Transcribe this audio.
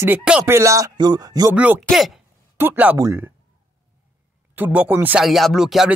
Deside kanpe la, yo bloke tout Laboul. Tout bò komisarya bloke.